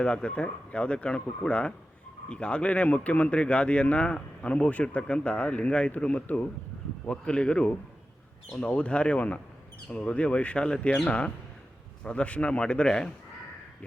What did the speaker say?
ಒಳ್ಳೆಯದಾಗ್ತತೆ. ಯಾವುದೇ ಕಾರಣಕ್ಕೂ ಕೂಡ ಈಗಾಗಲೇ ಮುಖ್ಯಮಂತ್ರಿ ಗಾದಿಯನ್ನು ಅನುಭವಿಸಿರ್ತಕ್ಕಂಥ ಲಿಂಗಾಯತರು ಮತ್ತು ಒಕ್ಕಲಿಗರು ಒಂದು ಔದಾರ್ಯವನ್ನು, ಒಂದು ಹೃದಯ ವೈಶಾಲ್ಯತೆಯನ್ನು ಪ್ರದರ್ಶನ ಮಾಡಿದರೆ.